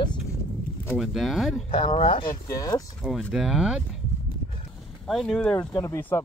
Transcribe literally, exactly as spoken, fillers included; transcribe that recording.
Oh, and Dad? Panel rash. And this. Oh, and Dad? I knew there was gonna be something.